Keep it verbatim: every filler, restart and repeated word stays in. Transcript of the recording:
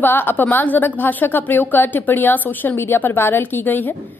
व अपमानजनक भाषा का प्रयोग कर टिप्पणियां सोशल मीडिया पर वायरल की गई हैं।